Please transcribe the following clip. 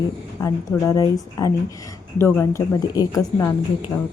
आणि थोडा राईस आणि दोघांच्यामध्ये एकच नान घेतला होता.